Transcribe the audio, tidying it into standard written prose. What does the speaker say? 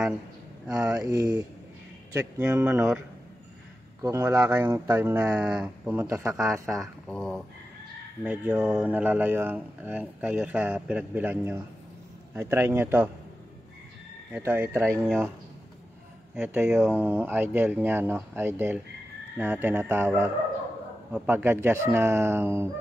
I-check nyo yung motor kung wala kayong time na pumunta sa kasa o medyo nalalayo kayo sa pinagbilan nyo. Ay, try nyo to. Ito, i-try nyo. Ito yung idle niya, no? Idle na tinatawag. O pag-adjust ng